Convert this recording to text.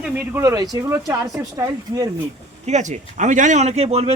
যে মিটগুলো রয়েছে এগুলো হচ্ছে আরসিএফ স্টাইল 2 এর মিট, ঠিক আছে। আমি জানি অনেকেই বলবেন।